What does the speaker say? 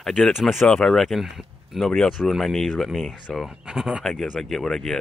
I did it to myself, I reckon. Nobody else ruined my knees but me, so I guess I get what I get.